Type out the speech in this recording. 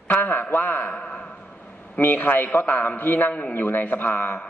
ถ้าหากว่า มีใครก็ตามที่นั่งอยู่ในสภา